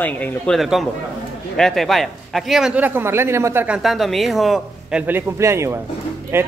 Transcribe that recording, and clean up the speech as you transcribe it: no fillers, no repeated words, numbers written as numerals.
En Locura del Combo. Vaya, aquí en Aventuras con Marleny le vamos a estar cantando a mi hijo el feliz cumpleaños, va.